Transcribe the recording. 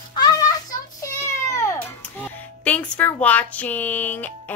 I got some too. Thanks for watching.